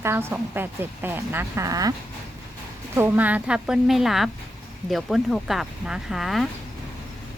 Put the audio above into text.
92878 นะคะ โทรมาถ้าเปิ้ลไม่รับ เดี๋ยวเปิ้ลโทรกลับนะคะ